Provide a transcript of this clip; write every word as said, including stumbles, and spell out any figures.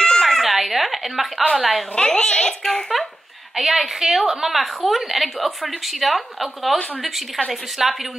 Supermarkt rijden. En dan mag je allerlei roze eten kopen. En jij geel, mama groen. En ik doe ook voor Luxie dan. Ook rood, want Luxie die gaat even een slaapje doen.